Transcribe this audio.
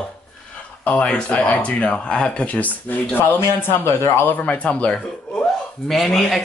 Oh, I do know. I have pictures. No, you don't. Follow me on Tumblr. They're all over my Tumblr. Manny.